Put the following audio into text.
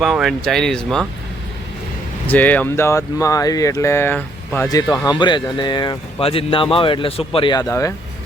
પાવ and ચાઇનીઝમાં, જે અમદાવાદમાં આવી એટલે ભાજી તો સાંભળે જ અને ભાજી નામ આવે એટલે સુપર યાદ આવે.